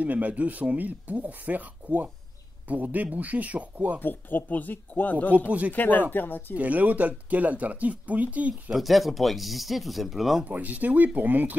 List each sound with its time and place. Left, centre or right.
0.0 s speech: right
4.0 s speech: left
5.3 s speech: right
5.7 s speech: left
6.5 s speech: right
8.7 s speech: centre
10.4 s speech: right